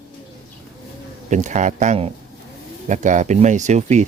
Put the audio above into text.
เป็นขาตั้ง แล้วก็เป็นไม้เซลฟี่